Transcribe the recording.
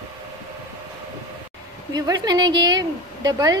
viewers, मैंने ये double